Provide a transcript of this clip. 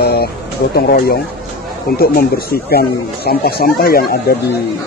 Gotong royong untuk membersihkan sampah-sampah yang ada di